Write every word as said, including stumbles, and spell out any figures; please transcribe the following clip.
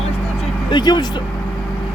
İki buçuk.